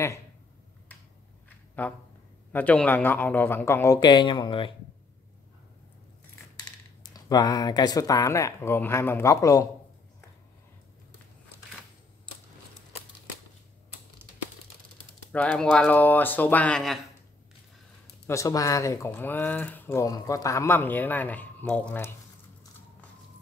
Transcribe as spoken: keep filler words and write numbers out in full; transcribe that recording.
Đó. Nói chung là ngọn đồ vẫn còn ok nha mọi người. Và cây số tám đấy gồm hai mầm gốc luôn. Rồi em qua lô số ba nha. Lô số ba thì cũng gồm có tám mầm như thế này này, một này,